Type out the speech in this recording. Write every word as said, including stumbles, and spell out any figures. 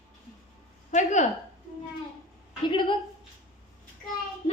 होय ग, इकडे बघ.